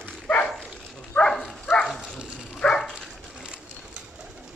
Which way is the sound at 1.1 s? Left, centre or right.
Left.